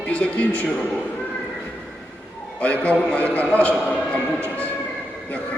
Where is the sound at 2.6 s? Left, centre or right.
Left.